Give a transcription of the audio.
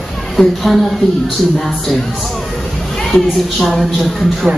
There cannot be two masters. It is a challenge of control.